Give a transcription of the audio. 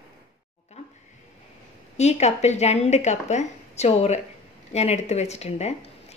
ഈ കപ്പിൽ 2 കപ്പ് ചോറ് ഞാൻ എടുത്തു വെച്ചിട്ടുണ്ട്.